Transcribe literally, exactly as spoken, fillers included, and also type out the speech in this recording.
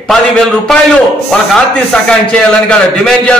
పదివేల రూపాయలు వాళ్ళకి ఆర్థిక సహాయం చేయాలని కూడా డిమాండ్ చేస్తున్నారు.